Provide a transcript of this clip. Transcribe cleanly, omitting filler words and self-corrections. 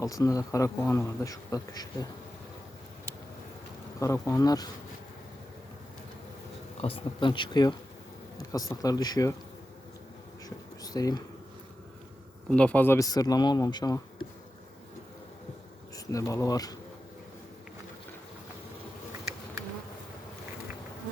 Altında da kara kovan vardı şurada köşede. Kara kovanlar kasnaktan çıkıyor. Kasnaklar düşüyor. Şöyle göstereyim. Bunda fazla bir sırlama olmamış ama üstünde balı var.